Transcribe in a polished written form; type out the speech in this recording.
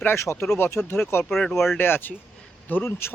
প্রায় 17 বছর ধরে কর্পোরেট ওয়ার্ল্ডে আছি। ধরুন 6